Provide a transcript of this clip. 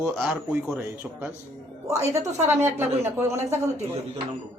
আর কই করে এইসব কাজ? এটা তো স্যার আমি একলা কই না, অনেক জায়গা করে।